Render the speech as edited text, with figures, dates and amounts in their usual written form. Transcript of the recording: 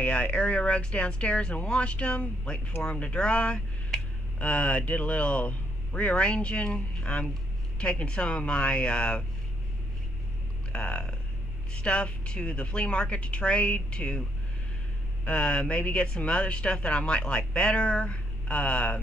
Area rugs downstairs and washed them, waiting for them to dry. Did a little rearranging. I'm taking some of my stuff to the flea market to trade, to maybe get some other stuff that I might like better.